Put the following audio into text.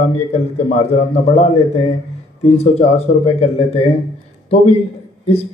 हम ये कर लेते हैं, मार्जिन अपना बढ़ा लेते हैं, 300-400 रुपये कर लेते हैं, तो भी इस।